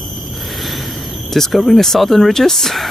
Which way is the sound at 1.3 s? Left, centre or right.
Centre.